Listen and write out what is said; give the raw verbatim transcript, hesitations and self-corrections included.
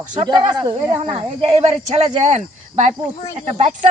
সবটা রাস্তা এই দেখো না, এই যে এবারে ছেলে যান ভাইপু একটা বাইক।